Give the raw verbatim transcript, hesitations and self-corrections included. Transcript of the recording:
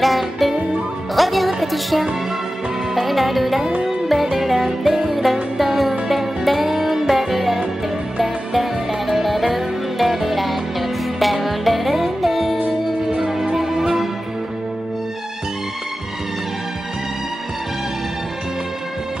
Reviens, petit chien.